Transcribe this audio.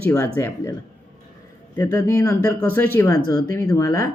शिवायचं आहे आपल्याला. ते तर मी नंतर कसं शिवायचं ते मी तुम्हाला.